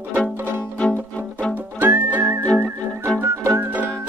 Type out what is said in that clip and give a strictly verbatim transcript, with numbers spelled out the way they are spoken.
(no speech)